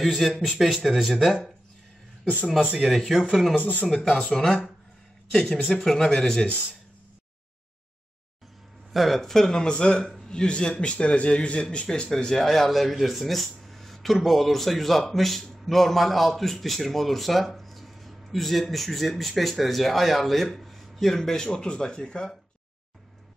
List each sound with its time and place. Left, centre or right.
0.0 s speech: centre
3.0 s speech: centre
3.8 s speech: centre
5.8 s speech: centre
8.9 s speech: centre
9.6 s speech: centre